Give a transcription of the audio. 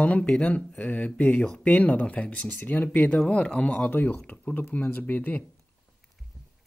A-nın B-dən B yox, B-nin A-dan fərqlisini istəyir. Yəni B-də var, amma A-da yoxdur. Burada bu məncə B-dir.